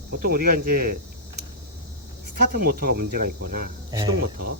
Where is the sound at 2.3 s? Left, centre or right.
Right.